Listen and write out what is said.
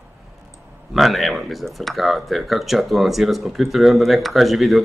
Ma nemoj me zafrkavati, kako ću ja to analizirati s kompjuterom i onda neko kaže vidi.